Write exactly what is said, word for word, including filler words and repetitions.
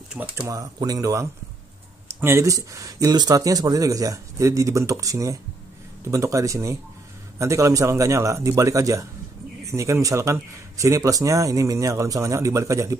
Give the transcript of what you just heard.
Cuma cuma kuning doang. Nah, jadi ilustrasinya seperti itu guys ya. Jadi dibentuk di sini, dibentuk kayak di sini. Nanti kalau misalkan nggak nyala, dibalik aja. Ini kan misalkan sini plusnya, ini minnya. Kalau misalnya nyala, dibalik aja,